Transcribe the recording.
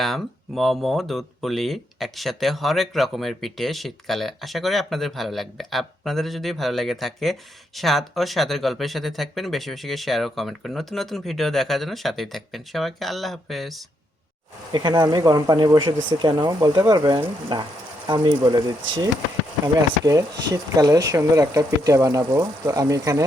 মোমো, দুধ পুলি একসাথে হরেক রকমের পিঠে শীতকালে। আশা করি আপনাদের ভালো লাগবে। আপনাদের যদি ভালো লেগে থাকে স্বাদ ও স্বাদের গল্পের সাথে থাকবেন, বেশি বেশি করে শেয়ার ও কমেন্ট করুন। নতুন নতুন ভিডিও দেখার জন্য সাথেই থাকবেন। সবাইকে আল্লাহ হাফেজ। এখানে আমি গরম পানি বসে দিচ্ছি কেন বলতে পারবেন না? আমি বলে দিচ্ছি। আমি আজকে শীতকালে সুন্দর একটা পিঠা বানাবো। তো আমি এখানে